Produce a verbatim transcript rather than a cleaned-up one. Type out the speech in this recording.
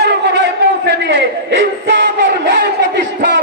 গোড়ায় পৌঁছে দিয়ে ইনসাফ আর ন্যায় প্রতিষ্ঠার।